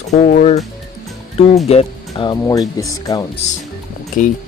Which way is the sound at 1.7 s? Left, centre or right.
Left.